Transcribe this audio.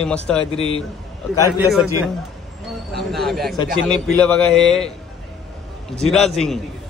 मस्त काहीतरी. काय पिलं सचिन? सचिनने पिलं बघा हे जिरा झिंग.